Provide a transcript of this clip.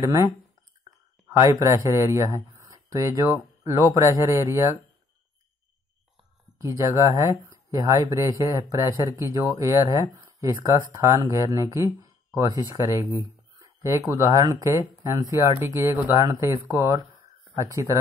में high pressure area है। तो ये जो low pressure area की जगह है, ये हाई प्रेशर की जो एयर है इसका स्थान घेरने की कोशिश करेगी। एक उदाहरण के NCERT के एक उदाहरण से इसको और अच्छी तरह।